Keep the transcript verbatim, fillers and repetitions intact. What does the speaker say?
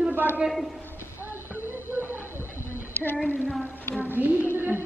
The bucket. Turn and not run.